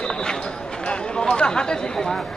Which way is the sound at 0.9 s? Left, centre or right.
Centre.